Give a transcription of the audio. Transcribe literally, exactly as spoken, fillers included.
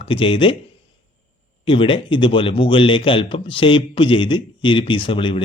ചെയ്ത് ഇവിടെ ഇതുപോലെ മുകളിലേക്ക് അല്പം ഷേപ്പ് ചെയ്ത് ഈ ഒരു പീസ് നമ്മളിവിടെ.